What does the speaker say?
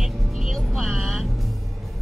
ตร เลี้ยวขวา